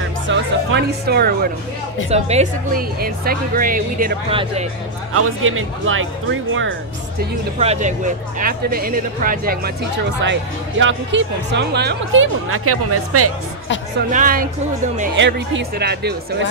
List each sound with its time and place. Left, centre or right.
0.3 s a woman's voice: right
5.1 s speech: right
7.2 s a woman's voice: centre; by 13.3 s right
14.1 s a woman's voice: right